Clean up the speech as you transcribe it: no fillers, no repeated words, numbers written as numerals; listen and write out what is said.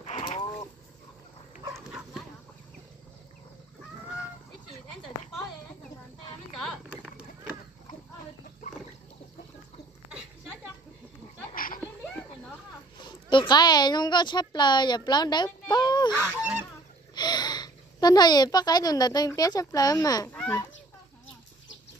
Tụi cái không có chấp lời và bao đấy bao. Tên thôi gì bắt cái tụi ta tăng tiếc chấp lời mà.